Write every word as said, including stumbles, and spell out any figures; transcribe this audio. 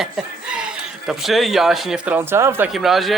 Dobrze, ja się nie wtrącam. W takim razie.